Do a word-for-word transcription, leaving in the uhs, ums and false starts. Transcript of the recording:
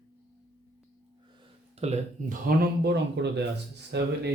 তাহলে ধ নম্বর অঙ্কটা দেওয়া আছে সেভেন।